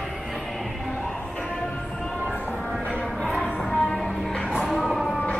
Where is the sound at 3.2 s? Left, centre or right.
Centre.